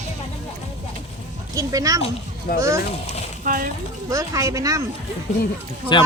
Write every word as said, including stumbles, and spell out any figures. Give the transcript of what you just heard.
กินไปน้ำเบอร์ เบอร์ไข่ไปน้ำ แซ่บ.